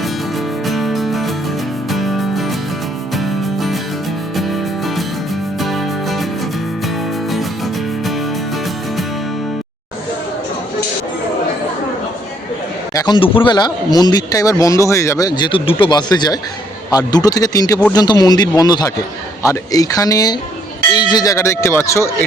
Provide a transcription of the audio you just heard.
এখন দুপুরবেলা মন্দিরটা এবার বন্ধ হয়ে যাবে, যেহেতু 2টো বাজতে যায়, আর 2টো থেকে 3টে পর্যন্ত মন্দির বন্ধ থাকে। আর এইখানে এই যে জায়গাটা দেখতে পাচ্ছ,